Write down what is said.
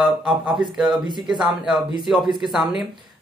Office VC के सामने, VC office के सामने।